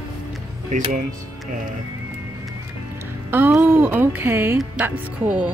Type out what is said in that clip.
These ones. Oh, okay. That's cool.